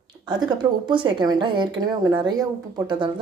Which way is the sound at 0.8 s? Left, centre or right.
Centre.